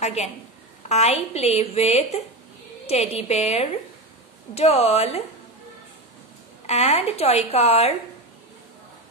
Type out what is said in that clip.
Again, I play with teddy bear, doll and toy car.